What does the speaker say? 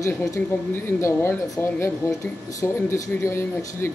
Hosting company in the world for web hosting. So in this video I am actually